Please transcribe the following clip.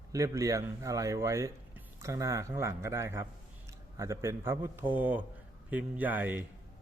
เรียบเรียงอะไรไว้ข้างหน้าข้างหลังก็ได้ครับ อาจจะเป็นพระพุทโธพิมพ์ใหญ่